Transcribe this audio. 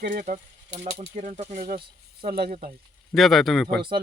शेतकरी येतात, त्यांना आपण किरण टेक्नॉलॉजी सल्ला देत आहे. देत आहे तुम्ही पण. हो, सल्ला.